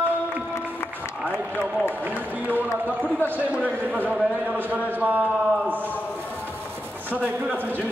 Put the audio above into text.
はい、今日もビューティーオーラたっぷり出して盛り上げていきましょうね。よろしくお願いします。さて、9月